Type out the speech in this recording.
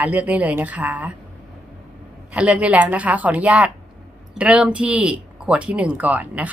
เลือกได้เลยนะคะ ถ้าเลือกได้แล้วนะคะ ขออนุญาต เริ่มที่ขวดที่ 1 ก่อนนะคะ